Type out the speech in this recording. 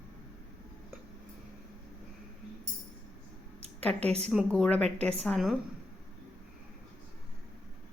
కట్టేసి ముగ్గు కూడా పెట్టేసాను.